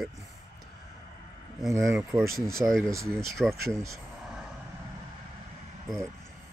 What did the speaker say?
And then of course inside is the instructions. But